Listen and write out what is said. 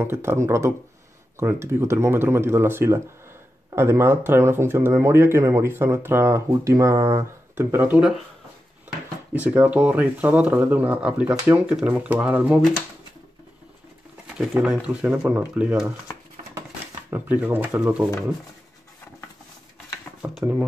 Que estar un rato con el típico termómetro metido en la axila. Además trae una función de memoria que memoriza nuestras últimas temperaturas y se queda todo registrado a través de una aplicación que tenemos que bajar al móvil, que aquí en las instrucciones pues nos explica cómo hacerlo todo, ¿vale? Las tenemos.